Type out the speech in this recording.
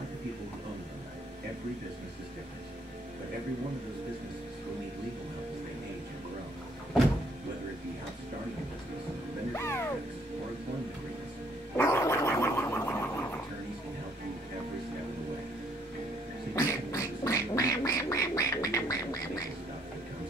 The people who own them, every business is different, but every one of those businesses will need legal help as they age and grow. Whether it be help starting a business, vendor contracts, or employment agreements, PXN's network of attorneys can help you every step of the way. So you can focus on your legal. We'll handle the legal stuff that comes.